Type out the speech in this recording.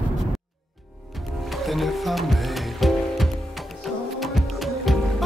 And if I may.